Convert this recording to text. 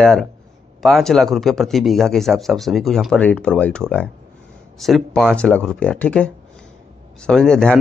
यार 5 लाख रुपया प्रति बीघा के हिसाब से आप सभी को यहाँ पर रेट प्रोवाइड हो रहा है, सिर्फ 5 लाख रुपया, ठीक है, समझ ध्यान।